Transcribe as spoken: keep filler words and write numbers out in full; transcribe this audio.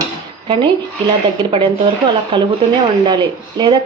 కానీ ఇలా దగ్గర పడేంత వరకు అలా కలుపుతూనే ఉండాలి, లేదా.